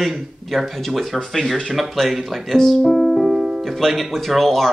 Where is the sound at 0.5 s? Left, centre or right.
Centre.